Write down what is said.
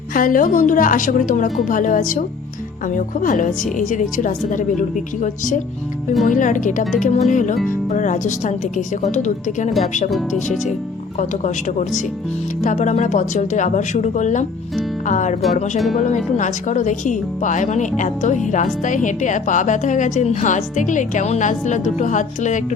Hello বন্ধুরা, আশা করি তোমরা খুব ভালো আছো। আমিও খুব ভালো আছি। এই যে দেখছো রাস্তা ধারে বেলুন বিক্রি করছে। ওই মহিলার গেট আপ দেখে মনে হলো ওরা রাজস্থান থেকে এসে কত দূর থেকে এখানে ব্যবসা করতে এসেছে, কত কষ্ট করছে। তারপর আমরা পথ চলতে আবার শুরু করলাম। আর বড়মশাইকে বললাম একটু নাচ করো দেখি, পায়ে মানে এত রাস্তায় হেঁটে পা ব্যথা হয়ে গেছে, নাচ দেখলে কেমন নাচছিল, দুটো হাত তুলে একটু।